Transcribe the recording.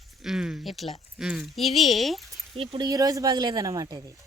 ఇట్లా. ఇది ఇప్పుడు ఈ రోజు బాగలేదన్నమాట ఇది.